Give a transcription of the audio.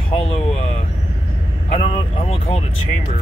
Hollow, I don't know, I won't call it a chamber.